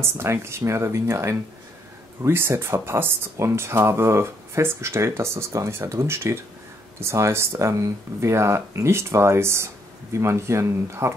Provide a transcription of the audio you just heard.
Eigentlich mehr oder weniger ein Reset verpasst und habe festgestellt, dass das gar nicht da drin steht. Das heißt, wer nicht weiß, wie man hier ein Hardware